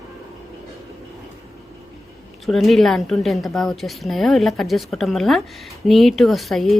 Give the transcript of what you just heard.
చూడండి, ఇలా అంటుంటే ఎంత బాగా వచ్చేస్తున్నాయో. ఇలా కట్ చేసుకోవటం వల్ల నీట్గా వస్తాయి.